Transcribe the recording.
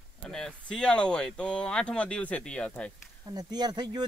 અને શિયાળો હોય તો 8મા દિવસે તૈયાર થાય. અને તૈયાર થઈ ગયું.